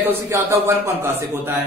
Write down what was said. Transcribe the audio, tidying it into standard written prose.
क्या होता है 1 अपॉन कॉसेक होता है।